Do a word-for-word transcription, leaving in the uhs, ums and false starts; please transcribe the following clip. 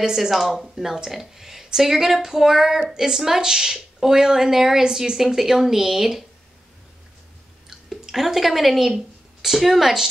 This is all melted. So you're gonna pour as much oil in there as you think that you'll need. I don't think I'm gonna need too much.